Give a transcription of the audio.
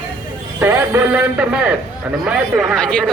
तळ्यात बोलल्यानंतर मळ्यात आणि मळ्यात हा. अजित.